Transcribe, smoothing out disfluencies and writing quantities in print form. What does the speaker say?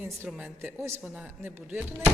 Інструменти. Ось вона, не буду я до неї.